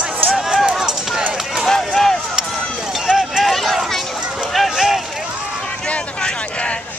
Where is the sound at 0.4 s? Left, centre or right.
Centre.